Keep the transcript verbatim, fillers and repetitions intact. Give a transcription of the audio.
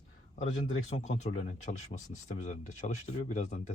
Aracın direksiyon kontrollerinin çalışmasını sistem üzerinde çalıştırıyor. Birazdan.